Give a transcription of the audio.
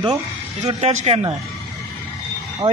दो, इसको टच करना है। और।